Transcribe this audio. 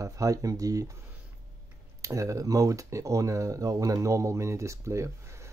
Hi-MD mode on a normal MiniDisc player.